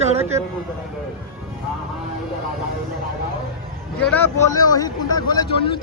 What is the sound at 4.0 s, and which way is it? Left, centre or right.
Speech, centre.